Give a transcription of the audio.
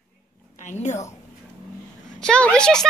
I know. So we should stop.